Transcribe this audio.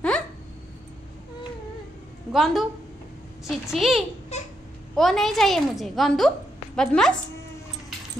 हाँ? गोंदू, छी, वो नहीं चाहिए मुझे। गोंदू बदमाश।